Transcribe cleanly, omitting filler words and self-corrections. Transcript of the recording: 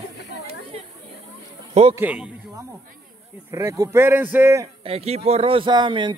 Ok. Recupérense, equipo rosa.